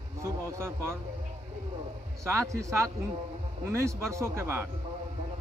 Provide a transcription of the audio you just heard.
शुभ अवसर पर साथ ही साथ 19 वर्षों के बाद।